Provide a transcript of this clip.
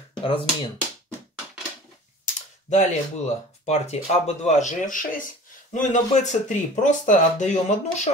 Размен. Далее было в партии АБ2, GF6. Ну и на BC3 просто отдаем одну шашку.